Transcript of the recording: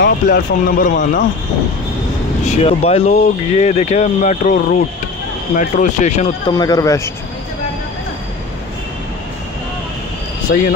Platform number 1 ना। तो भाई लोग ये देखे metro route, metro station Uttam Nagar west, सही है ना।